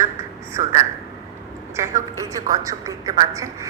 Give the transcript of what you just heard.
সুলতান। যাই হোক, এই যে কচ্ছপ দেখতে পাচ্ছেন,